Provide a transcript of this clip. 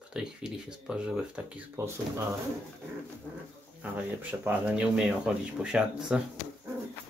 W tej chwili się sparzyły w taki sposób, ale je przeparzę. Nie umieją chodzić po siatce.